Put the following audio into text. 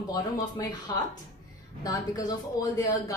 Bottom of my heart that because of all their